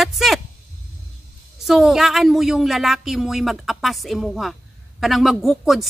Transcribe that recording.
That's it. So, yaan mo yung lalaki mo mag-apas imuha. Kanang maggukod.